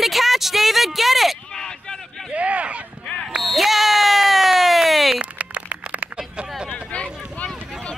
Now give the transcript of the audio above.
To catch, David, get it! Yeah! Yay!